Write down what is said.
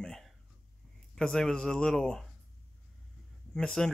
Because there was a little misunderstanding.